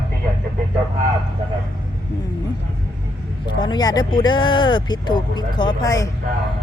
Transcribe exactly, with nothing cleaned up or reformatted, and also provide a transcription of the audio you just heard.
ที่อยากจะเป็นเจ้าภาพนะครับ อืม ขออนุญาตเด้อปูเด้อผิดถูกผิดขออภัย